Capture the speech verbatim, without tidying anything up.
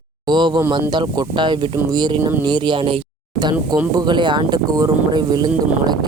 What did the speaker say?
கோபம் வந்தால் கொட்டாவி விடும் உயிரினம் நீர்யானை. தன் கொம்புகளை ஆண்டுக்கு ஒரு முறை விழுந்து முளைக்க.